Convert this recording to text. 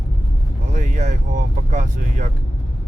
Але я його вам показую як.